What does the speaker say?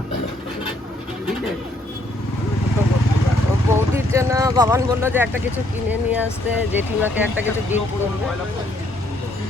বৌদির জন্য বাবান বললো যে একটা কিছু কিনে নিয়ে আসতে, জেঠিমাকে একটা কিছু গিফট করবে।